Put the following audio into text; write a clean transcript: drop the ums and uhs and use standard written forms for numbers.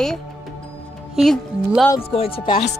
He loves going to fast.